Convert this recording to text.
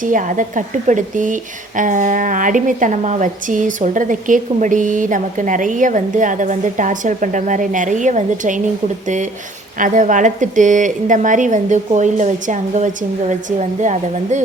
அதை கட்டுப்படுத்தி அடிமைத்தனமாக வச்சு சொல்கிறத கேட்கும்படி நமக்கு நிறைய வந்து அதை வந்து டார்ச்சர் பண்ணுற மாதிரி நிறைய வந்து ட்ரைனிங் கொடுத்து அதை வளர்த்துட்டு இந்த மாதிரி வந்து கோயிலில் வச்சு அங்கே வச்சு இங்கே வச்சு வந்து அதை வந்து.